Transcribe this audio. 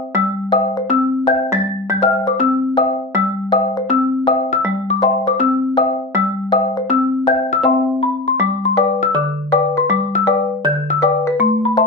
(no speech)